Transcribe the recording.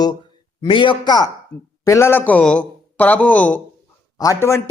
మీ యొక్క పిల్లలకు ప్రభువు అటువంటి.